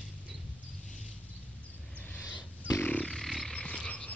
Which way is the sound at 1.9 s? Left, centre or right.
Left.